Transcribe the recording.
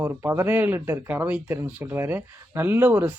ஒரு 17 லிட்டர் கறவை திறன் சொல்கிறாரு. நல்ல ஒரு